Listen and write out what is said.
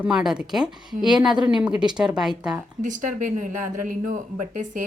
ಮಾಡೋದಕ್ಕೆ ಏನಾದರೂ ನಿಮ್ಗೆ ಡಿಸ್ಟರ್ಬ್ ಆಯಿತಾ? ಡಿಸ್ಟರ್ಬ್ ಏನೂ ಇಲ್ಲ. ಅದರಲ್ಲಿ ಇನ್ನೂ ಬಟ್ಟೆ ಸೇವ್.